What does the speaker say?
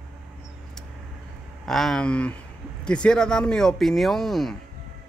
Quisiera dar mi opinión.